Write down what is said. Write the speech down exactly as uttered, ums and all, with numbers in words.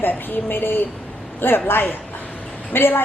แบบที่ไม่ได้ ไล่แบบไล่อะ ไม่ได้ไล่